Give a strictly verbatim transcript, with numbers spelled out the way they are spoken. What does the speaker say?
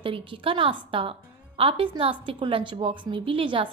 तरीके का नाश्ता। आप इस नाश्ते को लंच बॉक्स में भी ले जा।